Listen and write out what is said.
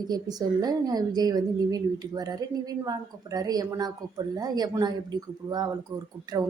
எபிசோடில் விஜய் வந்து நிவின் வீட்டுக்கு வராரு. நிவின் வான்னு கூப்பிட்றாரு. யமுனா கூப்பிடல. யமுனா எப்படி கூப்பிடுவா? அவளுக்கு ஒரு குற்ற.